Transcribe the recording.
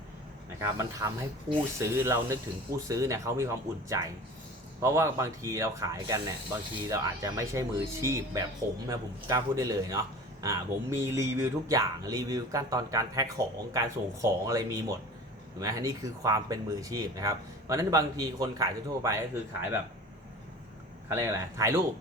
นะครับมันทำให้ผู้ซื้อเรานึกถึงผู้ซื้อเนี่ยเขามีความอุ่นใจ เพราะว่าบางทีเราขายกันเนี่ยบางทีเราอาจจะไม่ใช่มืออาชีพแบบผมนะผมกล้าพูดได้เลยเนาะผมมีรีวิวทุกอย่างรีวิวขั้นตอนการแพ็คของการส่งของอะไรมีหมดถูกไหมนี่คือความเป็นมืออาชีพนะครับเพราะฉะนั้นบางทีคนขายทั่วไปก็คือขายแบบ เขาเรียกอะไรถ่ายรูป